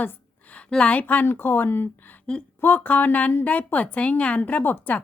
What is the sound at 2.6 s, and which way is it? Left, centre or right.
A woman's voice, left.